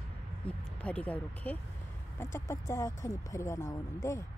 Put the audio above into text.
이파리가 이렇게 반짝반짝한 이파리가 나오는데.